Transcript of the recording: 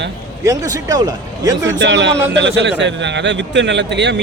எங்க சிட்டாவில் எங்களுக்கு சொந்தமான நிலத்துல சேர்த்துறாங்க. அதாவது வித்த நிலத்திலேயே.